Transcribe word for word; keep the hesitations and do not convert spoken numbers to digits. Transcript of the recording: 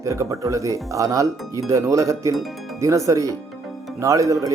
திறக்கப்பட்டுள்ளது. ஆனால் இந்த நூலகத்தில் தினசரி நாளிதழ்களில்.